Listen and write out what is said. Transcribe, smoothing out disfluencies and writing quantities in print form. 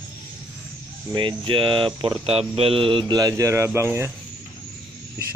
Meja portabel belajar abang ya. Bisa.